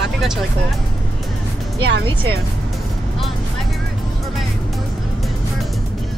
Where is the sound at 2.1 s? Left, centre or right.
Centre.